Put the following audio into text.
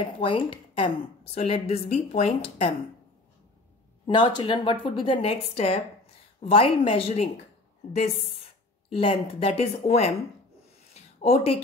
At point M. So let this be point M. Now children, what would be the next step? While measuring this length, that is OM, O taking